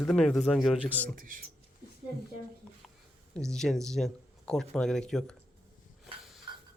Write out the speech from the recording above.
Dedim evde zaman göreceksin. İstemeyeceğim ki. İzleyeceksin izleyeceksin. Korkmana gerek yok.